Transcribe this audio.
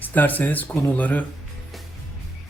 İsterseniz konuları